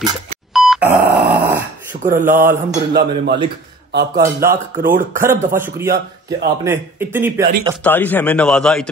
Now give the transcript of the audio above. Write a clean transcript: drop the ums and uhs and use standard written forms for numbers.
शुक्र अल्लाह, अल्हम्दुलिल्लाह मेरे मालिक, आपका लाख करोड़ खरब दफा शुक्रिया कि आपने इतनी प्यारी अफ्तारी से हमें नवाजा।